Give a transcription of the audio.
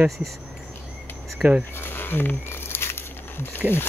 Let's go. I'm just getting a